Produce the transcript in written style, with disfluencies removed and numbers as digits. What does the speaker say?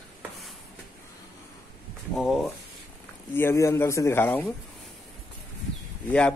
और ये अभी अंदर से दिखा रहा हूँ मैं, ये आप।